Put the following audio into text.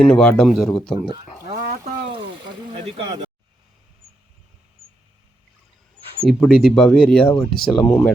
దీన్ని వాడడం జరుగుతుంది. ఇప్పుడు ఇది బవేరియా వటిశిలము.